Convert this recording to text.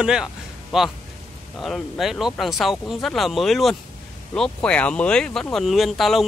Đấy ạ. Vâng. Đấy, lốp đằng sau cũng rất là mới luôn. Lốp khỏe mới, vẫn còn nguyên ta lông.